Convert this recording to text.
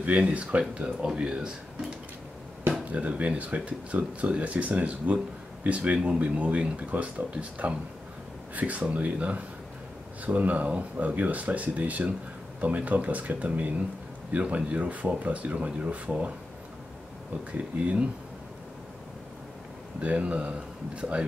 Vein is quite obvious. Yeah, the vein is quite thick. So the assistance is good. This vein won't be moving because of this thumb fixed onto it. So now I'll give a slight sedation. Domitor plus ketamine, 0.04 plus 0.04. Okay, in. Then this IV.